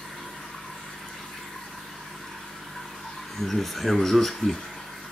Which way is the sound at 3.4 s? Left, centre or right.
Centre.